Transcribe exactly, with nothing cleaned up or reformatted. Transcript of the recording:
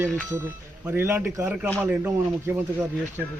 ఇస్తున్నారు. మరి ఇలాంటి కార్యక్రమాలు ఎన్నో మన ముఖ్యమంత్రి గారు చేస్తున్నారు.